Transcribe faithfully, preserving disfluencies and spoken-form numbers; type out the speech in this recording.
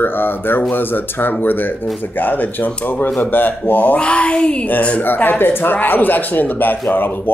Uh, there was a time where there, there was a guy that jumped over the back wall. Right. And uh, at that time, right. I was actually in the backyard. I was walking.